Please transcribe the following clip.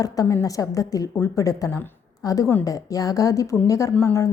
എന്ന ശബ്ദത്തിൽ ഉൾപ്പെടുത്തണം. അതുകൊണ്ട് യാഗാദി പുണ്യകർമ്മങ്ങൾ.